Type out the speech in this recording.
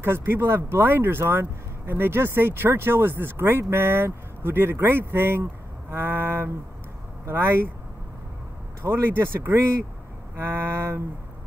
Because people have blinders on and they just say Churchill was this great man who did a great thing. But I totally disagree.